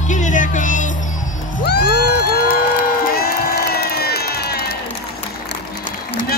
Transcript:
Get it, Echo! Yes!